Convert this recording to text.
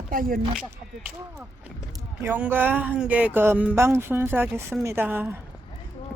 나 연는다 가지고. 용과 한 개 금방 순삭했습니다.